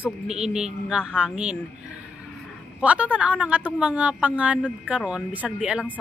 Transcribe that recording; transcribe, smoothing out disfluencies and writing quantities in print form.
Niini nga hangin. Kung atong tan-aw ng atong mga panganod karon, bisag di lang sa